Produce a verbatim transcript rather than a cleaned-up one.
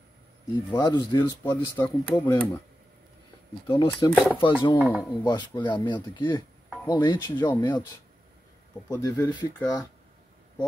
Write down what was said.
E vários deles podem estar com problema. Então nós temos que fazer um, um vasculhamento aqui com lente de aumento para poder verificar.